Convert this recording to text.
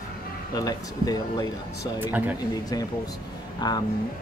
Elect their leader. So in the examples,